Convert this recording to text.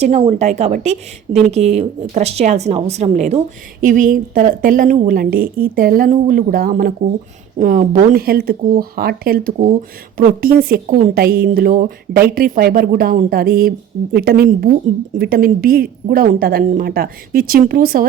చిన్నగా ఉంటాయి కాబట్టి దీనికి క్రష్ చేయాల్సిన అవసరం లేదు. ఇవి తెల్ల నువ్వులండి. ఈ తెల్ల నువ్వులు కూడా మనకు బోన్ హెల్త్కు, హార్ట్ హెల్త్కు ప్రోటీన్స్ ఎక్కువ ఉంటాయి. ఇందులో డైటరీ ఫైబర్ కూడా ఉంటుంది, విటమిన్ బి కూడా ఉంటుంది అన్నమాట, which improves our.